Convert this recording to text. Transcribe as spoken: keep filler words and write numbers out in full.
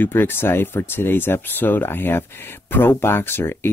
Super excited for today's episode. I have pro boxer.